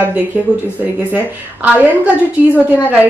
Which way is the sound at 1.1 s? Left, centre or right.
Right.